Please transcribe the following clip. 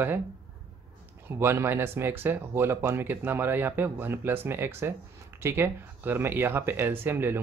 है, 1 माइनस में एक्स है, होल अपॉन में कितना हमारा यहाँ पे 1 प्लस में एक्स है, ठीक है। अगर मैं यहाँ पे एलसीएम ले लूँगा।